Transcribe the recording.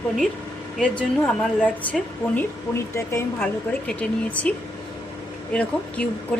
পনির। এর জন্য আমার লাগছে পনির। পনিরটাকে আমি ভালো করে কেটে নিয়েছি, এরকম কিউব করে।